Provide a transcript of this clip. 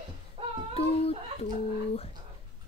Tuu, tuu.